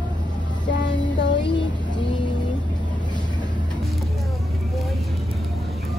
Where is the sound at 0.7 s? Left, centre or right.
Left.